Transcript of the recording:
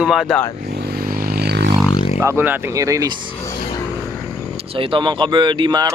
Dumadaan bago natin i-release. So ito mga ka-birdie,